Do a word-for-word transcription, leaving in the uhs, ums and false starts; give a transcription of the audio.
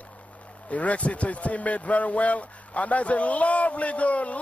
He rakes it to his teammate very well. And that's a lovely goal.